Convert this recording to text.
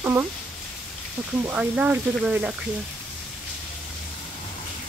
Ama bakın bu aylardır böyle akıyor.